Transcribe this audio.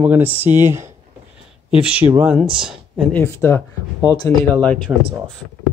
We're going to see if she runs and if the alternator light turns off.